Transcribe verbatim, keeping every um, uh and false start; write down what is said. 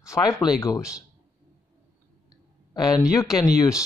five Legos. And you can use